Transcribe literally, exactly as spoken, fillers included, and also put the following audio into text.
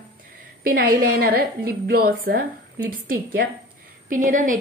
പിന്നെ eyeliner, lip gloss, lipstick, പിന്നെ ഇത്.